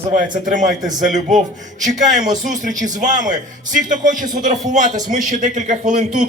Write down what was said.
Називається "Тримайтесь за любов". Чекаємо зустрічі з вами. Всі, хто хоче сфотографуватись, ми ще декілька хвилин тут.